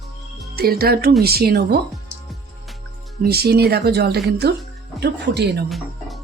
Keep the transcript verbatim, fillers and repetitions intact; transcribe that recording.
তেলটা একটু মিশিয়ে নেবো। মিশিয়ে নিয়ে দেখো জলটা কিন্তু একটু ফুটিয়ে নেবো।